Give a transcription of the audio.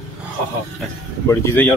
हाँ, बड़ी चीज़ है यार।